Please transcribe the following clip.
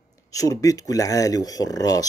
سور بيتكو العالي وحراسه.